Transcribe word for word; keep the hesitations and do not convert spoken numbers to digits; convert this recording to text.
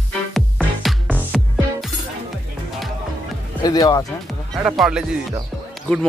এই দেওয়া আছে, একটা পারলে দিয়ে দাও। গুড।